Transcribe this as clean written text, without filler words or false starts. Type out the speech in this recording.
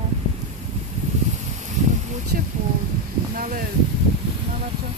Było ciepło, no ale